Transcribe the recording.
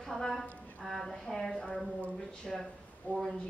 Colour, the hairs are a more richer orangey.